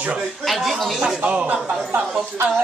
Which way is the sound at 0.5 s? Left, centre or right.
Centre.